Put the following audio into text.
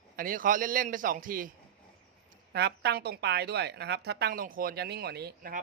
อันนี้เคาะเล่นๆไป2ที นะครับ ตั้งตรงปลายด้วยนะครับ ถ้าตั้งตรงโคนจะนิ่งกว่านี้นะครับ